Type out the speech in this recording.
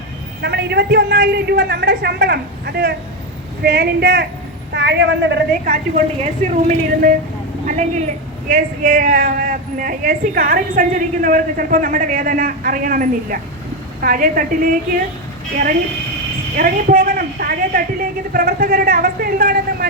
നമ്മൾ 21,000 രൂപ നമ്മുടെ ശമ്പളം, അത് ഫാനിന്റെ താഴെ വന്ന് വെറുതെ കാറ്റുകൊണ്ട് AC റൂമിലിരുന്ന് അല്ലെങ്കിൽ AC കാറിൽ സഞ്ചരിക്കുന്നവർക്ക് ചിലപ്പോൾ നമ്മുടെ വേദന അറിയണമെന്നില്ല. താഴെ തട്ടിലേക്ക് ഇറങ്ങിപ്പോകണം. താഴെ തട്ടിലേക്ക് ഇത് പ്രവർത്തകരുടെ അവസ്ഥ എന്താണെന്ന്.